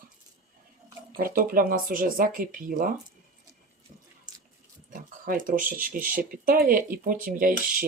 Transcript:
Картопля в нас уже закипіла. Так, хай трошечки ще підтає, і потім я ще.